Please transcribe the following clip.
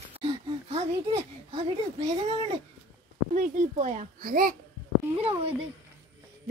ആ വീട്ടിൽ പ്രേതങ്ങളുണ്ട്. വീട്ടിൽ പോയാ? അതെ. എന്തിനാ പോയത്?